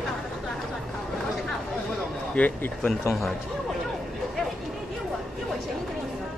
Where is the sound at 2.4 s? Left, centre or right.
Left.